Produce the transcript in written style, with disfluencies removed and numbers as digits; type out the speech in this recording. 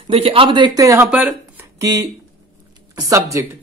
देखिए अब देखते हैं यहां पर कि सब्जेक्ट।